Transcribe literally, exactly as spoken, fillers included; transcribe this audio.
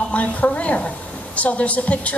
My career. So there's a picture.